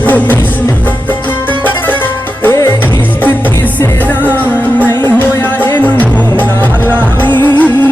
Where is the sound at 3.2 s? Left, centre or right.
Left.